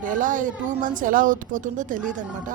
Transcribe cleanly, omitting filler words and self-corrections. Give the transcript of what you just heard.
ఎలా 2 మంత్స్ ఎలా అవుతుపోతుందో తెలియదు అనమాట.